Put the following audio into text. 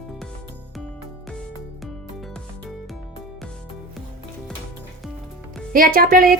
याची आपल्याला एक